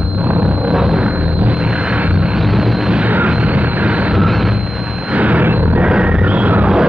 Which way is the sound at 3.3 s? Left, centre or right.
Right.